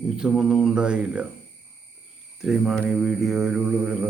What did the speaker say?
യുദ്ധമൊന്നും ഉണ്ടായില്ല. ഇത്രയുമാണ് ഈ വീഡിയോയിലുള്ളത്.